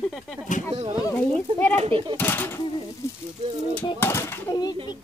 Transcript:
Ahí, espérate.